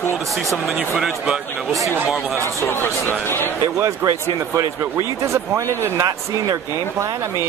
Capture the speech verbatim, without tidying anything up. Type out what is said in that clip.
Cool to see some of the new footage, but you know, we'll see what Marvel has in store for us tonight. It was great seeing the footage, but were you disappointed in not seeing their game plan? I mean,